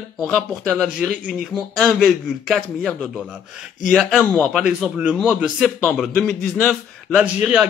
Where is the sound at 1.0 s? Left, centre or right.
Right.